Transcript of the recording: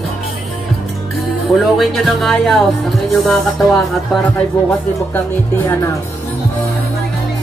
Pulungin nyo ng ayaw ang inyong mga katawan at para kay bukas ay magkangitian na.